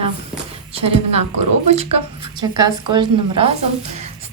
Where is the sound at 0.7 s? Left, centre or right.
Centre.